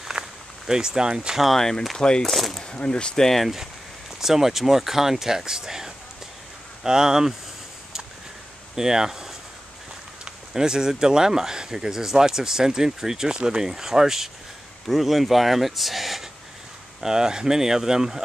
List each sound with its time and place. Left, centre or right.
0.2 s a sound: centre
0.7 s speech: centre
1.4 s speech: centre
2.3 s speech: centre
2.6 s speech: centre
3.3 s speech: centre
8.7 s speech: centre
17.0 s speech: centre